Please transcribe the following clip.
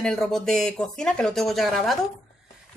El robot de cocina, que lo tengo ya grabado.